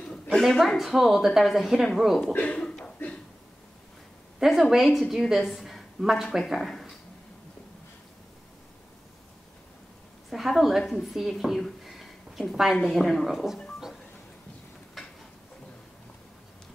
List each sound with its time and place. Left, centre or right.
0.4 s a woman's voice: centre
2.3 s speech: left
4.4 s a woman's voice: centre
10.3 s a woman's voice: centre
11.1 s a sound: centre
12.8 s a woman's voice: centre
15.0 s a sound: centre